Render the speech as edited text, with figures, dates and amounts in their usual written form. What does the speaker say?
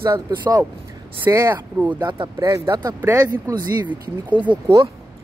Pessoal, Serpro, DataPrev inclusive, que me convocou.